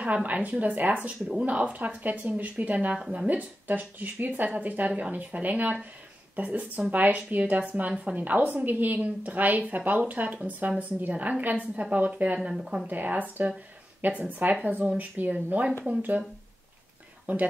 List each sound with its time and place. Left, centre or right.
0.0 s a woman's voice: right
3.3 s a woman's voice: right
12.4 s speech: centre
12.8 s a woman's voice: right
17.3 s a woman's voice: right